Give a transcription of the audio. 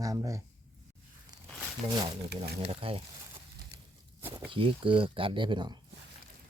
ามเลย เบิ่งเหงานี่พี่น้องเห็ดตะไคร้ ขี้เกลือกัดได้พี่น้อง